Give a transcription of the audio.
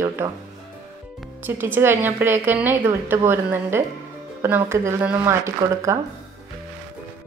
കേട്ടോ. ചുറ്റിച്ച് കഴിഞ്ഞപ്പോഴേക്ക് തന്നെ ഇത് വിട്ടു പോരുന്നുണ്ട്. അപ്പോൾ നമുക്കിതിൽ നിന്ന് മാറ്റി കൊടുക്കാം.